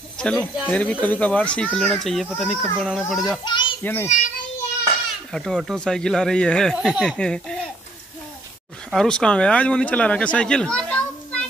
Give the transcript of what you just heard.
चलो फिर भी कभी कभार सीख लेना चाहिए, पता नहीं कब बनाना पड़ जा या नहीं। Auto auto cycle आ रही है। आरुष कहाँ गया आज, वो नहीं चला रहा क्या साइकिल?